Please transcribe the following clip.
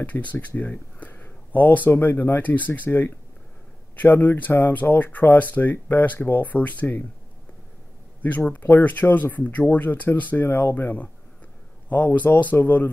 1968. Also made the 1968 Chattanooga Times All-Tri-State Basketball First Team. These were players chosen from Georgia, Tennessee, and Alabama. I was also voted